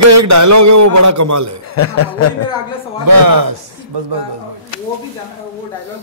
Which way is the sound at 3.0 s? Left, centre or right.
Right.